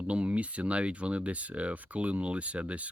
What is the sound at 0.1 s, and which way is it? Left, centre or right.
Speech, right.